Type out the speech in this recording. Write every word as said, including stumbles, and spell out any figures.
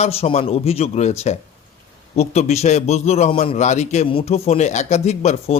সমান অভিযোগ রয়েছে। উক্ত বিষয়ে বজলুর রহমান রারিকে মুঠোফোনে একাধিকবার ফোন।